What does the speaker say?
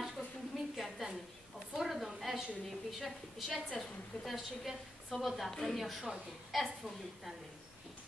Tanácskoztunk, mit kell tenni. A forradalom első lépése és egyszer kötelessége szabaddá tenni a sajtót. Ezt fogjuk tenni.